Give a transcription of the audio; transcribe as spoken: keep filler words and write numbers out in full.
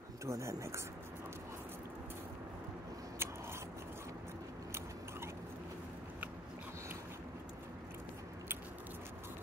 I'm doing that next.